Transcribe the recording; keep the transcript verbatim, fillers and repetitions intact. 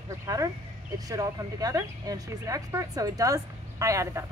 Her pattern. It should all come together, and she's an expert, so it does. I added that.